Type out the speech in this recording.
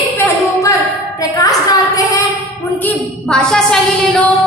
पहलुओं पर प्रकाश डालते हैं। उनकी भाषा शैली ले लो।